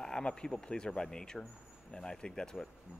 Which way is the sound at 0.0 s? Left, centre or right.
Centre.